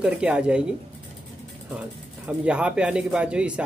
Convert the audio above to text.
करके आ जाएगी। हाँ, हम यहाँ पे आने के बाद जो इस।